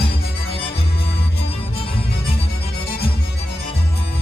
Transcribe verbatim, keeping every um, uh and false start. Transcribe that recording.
(no speech)